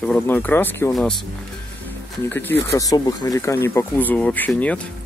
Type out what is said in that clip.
В родной краске у нас никаких особых нареканий по кузову вообще нет.